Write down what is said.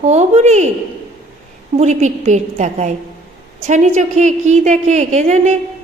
ও বুড়ি। বুড়ি পিট পেট তাকায়, ছানি চোখে কি দেখে কে জানে।